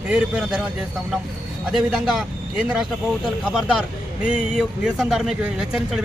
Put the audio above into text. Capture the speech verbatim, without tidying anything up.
పేరు పేరున ధన్యవాదాలు చేస్తూ ఉన్నాం. అదేవిధంగా కేంద్ర రాష్ట్ర ప్రభుత్వాలు ఖబర్దార్, మీ ఈ నిరసన ధర్మకి హెచ్చరించడం.